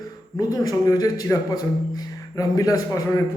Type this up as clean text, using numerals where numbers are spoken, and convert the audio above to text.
নতুন সঙ্গী হয়েছে চিরাগ পাসওয়ান। রামবিলাস পাসওয়ানের।